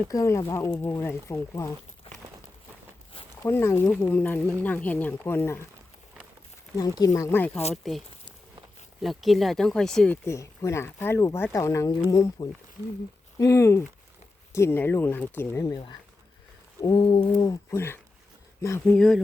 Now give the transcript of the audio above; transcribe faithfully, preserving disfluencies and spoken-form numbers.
เครื่องระบาอูบูไหลฟงกวาง คนนั่งอยู่หุมนั้นมันนั่งเห็นอย่างคนน่ะ นั่งกินหมากไม้เขาเตะ แล้วกินแล้วจังค่อยซื้อเตะพุ่นน่ะพาลูกพาเต่านั่งอยู่มุมพุ่น อืม กินไหนลูกนั่งกินได้ไหมวะ โอ้พุ่นน่ะ หมากมีเยอะ。